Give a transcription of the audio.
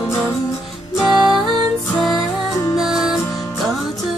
นั้นนานแสนนานก็จะ